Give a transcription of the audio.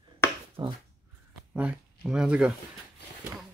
啊，来，我们用这个。